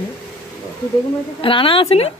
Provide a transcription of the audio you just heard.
রানা আসেনি?